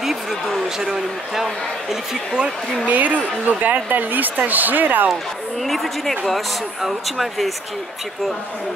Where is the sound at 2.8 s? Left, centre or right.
Right.